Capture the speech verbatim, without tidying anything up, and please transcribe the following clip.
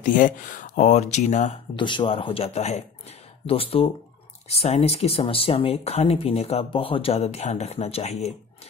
है और जीना दुश्वार हो जाता है। दोस्तों, साइनस की समस्या में खाने पीने का बहुत ज़्यादा ध्यान रखना चाहिए।